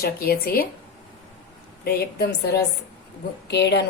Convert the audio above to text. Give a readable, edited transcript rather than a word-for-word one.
શકીએ છીએ. આપણે એકદમ સરસ કેળાનું.